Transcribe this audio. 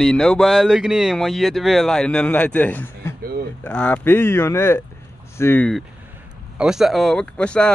Need nobody looking in when you at the red light or nothing like that. Can't do it. I feel you on that. Shoot. What size?